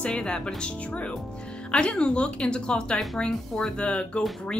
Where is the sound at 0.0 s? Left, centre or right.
Left.